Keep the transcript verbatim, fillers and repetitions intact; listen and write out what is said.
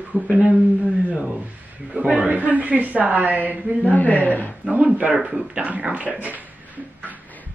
Pooping in the hills. Pooping in the countryside. We love Yeah. it. No one better poop down here. I'm kidding.